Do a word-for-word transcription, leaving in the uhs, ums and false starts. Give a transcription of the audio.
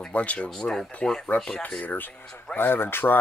A bunch of little port replicators. I haven't tried.